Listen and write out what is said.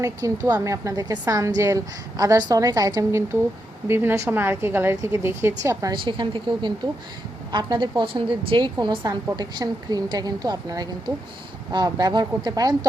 অনেক কিন্তু আমি আপনাদেরকে সানজেল আদার্স অনেক আইটেম কিন্তু বিভিন্ন সময় আরকে গ্যালারি থেকে দেখিয়েছি। আপনারা সেখান থেকেও কিন্তু আপনাদের পছন্দের যেই কোনো সান প্রোটেকশন ক্রিমটা কিন্তু আপনারা কিন্তু ব্যবহার করতে পারেন।